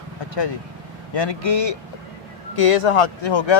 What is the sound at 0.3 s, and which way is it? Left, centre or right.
Speech, left.